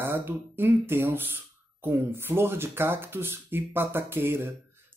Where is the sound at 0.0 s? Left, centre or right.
Right.